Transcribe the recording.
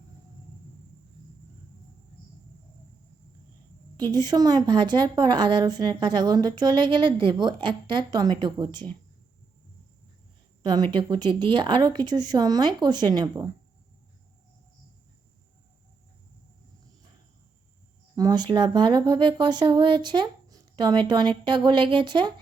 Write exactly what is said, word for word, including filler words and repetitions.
কিছু সময় ভাজার পর আদা রসুনের কাঁচা গন্ধ চলে গেলে দেব একটা টমেটো কুচি। টমেটো কুচি দিয়ে আরও কিছু সময় কষে নেব। মশলা ভালোভাবে কষা হয়েছে, টমেটো অনেকটা গলে গেছে।